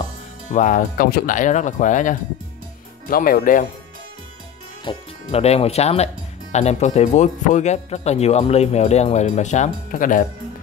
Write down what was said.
Và công suất đẩy nó rất là khỏe nha. Nó mèo đen, mèo đen màu xám đấy. Anh em có thể phối ghép rất là nhiều âm ly mèo đen và mèo xám rất là đẹp.